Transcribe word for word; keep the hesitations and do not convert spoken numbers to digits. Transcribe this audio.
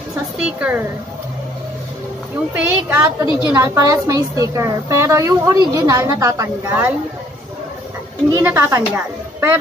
Sa sticker. Yung fake at original, parehas may sticker. Pero yung original natatanggal. Hindi natatanggal. Pero